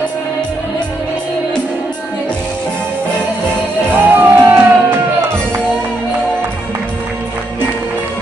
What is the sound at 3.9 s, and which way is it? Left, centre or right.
Music, right.